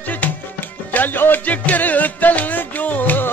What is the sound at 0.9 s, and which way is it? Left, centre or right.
Music, left.